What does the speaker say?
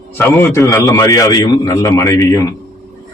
சமூகத்தில் நல்ல மரியாதையும் நல்ல மனைவியும்.